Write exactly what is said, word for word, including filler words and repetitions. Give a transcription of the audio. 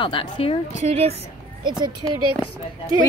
Oh, that's here? Two disc. It's a two disc. We